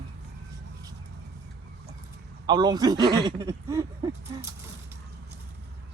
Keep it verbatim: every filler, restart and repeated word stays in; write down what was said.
เอาลงสิ